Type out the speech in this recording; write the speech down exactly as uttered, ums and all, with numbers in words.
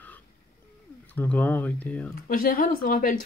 Donc vraiment avec des... Euh... En général, on s'en rappelle.